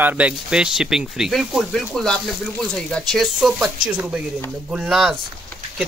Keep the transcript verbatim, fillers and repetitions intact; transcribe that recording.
चार बैग पे shipping free. बिल्कुल बिल्कुल, आपने बिल्कुल सही कहा। छह सौ पच्चीस रुपए की रेंज में गुलनाज।